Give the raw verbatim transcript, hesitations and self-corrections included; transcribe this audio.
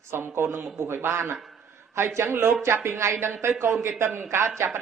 សុំកូននឹងមកបួសឲ្យបានណា។ ហើយចឹងលោកចាប់ពីថ្ងៃហ្នឹងទៅ កូនគេទៅកើតចាប់។